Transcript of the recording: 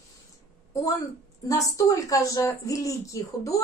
Он настолько же великий художник.